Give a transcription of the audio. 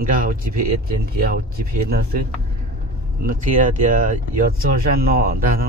Gao GPS trên thì GPS nó xứ nó kia thì giờ cho ra nó ra.